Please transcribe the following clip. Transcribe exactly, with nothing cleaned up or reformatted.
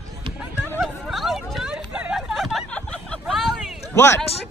I thought it was Raleigh Johnson. Raleigh. What?